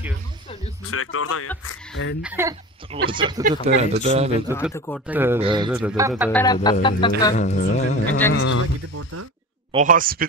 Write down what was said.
Sürekli oradan ya. Ben şimdi artık orada uzun günler gidip orada. Oha, speed.